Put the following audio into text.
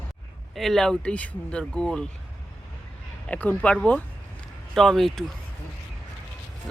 এই লাউটাই সুন্দর গোল। এখন পারবো টমেটো।